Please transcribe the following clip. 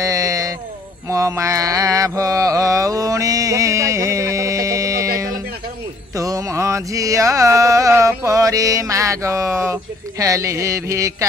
ମୋ ମା ଭଉଣୀ, ତୁମ ଝିଅ ପରି ମାଗ ହେଲି ଭିକା।